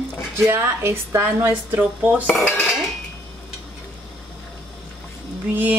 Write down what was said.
Ya está nuestro pozole bien.